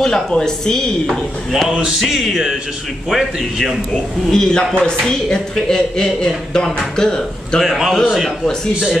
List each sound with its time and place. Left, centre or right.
0.0 s a man's voice: centre
1.7 s music: centre
2.0 s music: centre
3.1 s a man's voice: centre
4.3 s a man's voice: centre
7.6 s a man's voice: centre